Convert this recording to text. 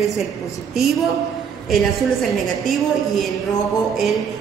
Es el positivo, el azul es el negativo y el rojo el